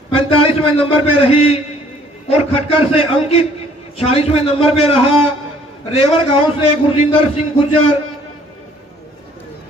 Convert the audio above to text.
45वें number पे रही और खटकर से अंकित 46वें नंबर पे रहा। रेवर गांव से गुरजिंदर सिंह गुज्जर।